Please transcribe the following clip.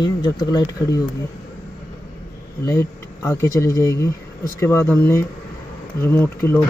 जब तक लाइट खड़ी होगी, लाइट आके चली जाएगी। उसके बाद हमने रिमोट की लॉक।